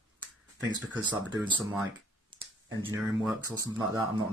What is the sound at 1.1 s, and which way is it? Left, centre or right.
Speech, centre.